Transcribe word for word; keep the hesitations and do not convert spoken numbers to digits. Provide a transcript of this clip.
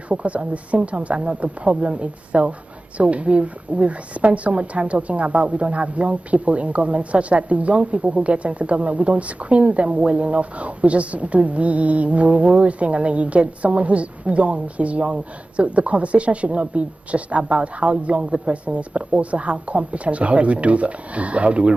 Focus on the symptoms and not the problem itself. So we've we've spent so much time talking about we don't have young people in government, such that the young people who get into government, we don't screen them well enough. We just do the woo thing, and then you get someone who's young, he's young. So the conversation should not be just about how young the person is, but also how competent the So how do we do person is. that? How do we